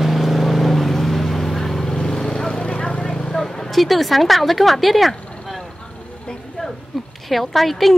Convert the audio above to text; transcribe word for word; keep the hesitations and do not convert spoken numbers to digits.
Chị tự sáng tạo ra cái họa tiết đấy à? Khéo tay kinh.